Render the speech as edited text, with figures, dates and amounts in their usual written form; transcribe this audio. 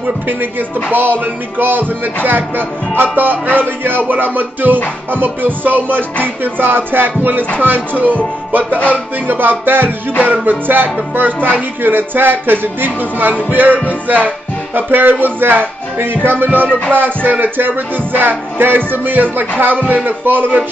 We're pinned against the ball and he calls in the tractor. I thought earlier what I'ma do, I'ma build so much defense I attack when it's time to. But the other thing about that is you better attack the first time you can attack, cause your defense might be where it was at, a Perry was at, and you coming on the flash and a terror is at. Case to me is like climbing in the fall of the